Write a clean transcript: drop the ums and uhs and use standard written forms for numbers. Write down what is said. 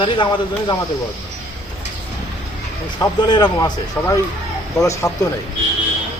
জামাতের জন্য জামাতের বদনাম। সব দলে এরকম আছে, সবাই দলের স্বার্থ নেই।